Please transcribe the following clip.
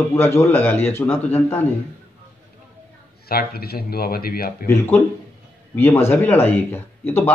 पूरा जोर लगा लिया, चुना तो जनता ने। 60% हिंदू आबादी भी आप पे। बिल्कुल, ये मजहबी लड़ाई है क्या? ये तो।